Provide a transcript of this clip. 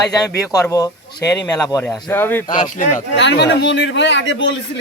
যে আমি বিয়ে করবো সেরই মেলা পরে আসে। আসলে না। তার মানে মনির ভাই আগে বলেছিল।